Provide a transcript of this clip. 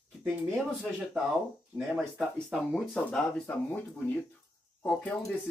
Que tem menos vegetal, né? Mas está muito saudável, está muito bonito. Qualquer um desses.